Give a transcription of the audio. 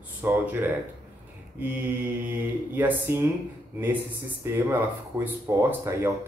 Sol direto. E assim, nesse sistema, ela ficou exposta aí ao